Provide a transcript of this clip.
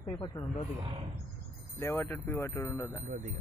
Pi ಪಟ್ಟಡು ಉಂಡೋದಿಗ. ಲೇವಟೆಡ್ P ವಟ್ಟಡು ಉಂಡೋದ. ಉಂಡೋದಿಗ.